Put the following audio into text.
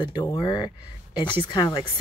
The door, and she's kind of like